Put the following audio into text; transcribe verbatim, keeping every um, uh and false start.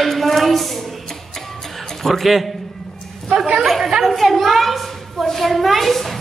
El maíz. ¿Por qué? Porque, porque el maíz, porque el maíz.